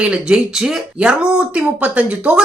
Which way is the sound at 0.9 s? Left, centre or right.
Centre.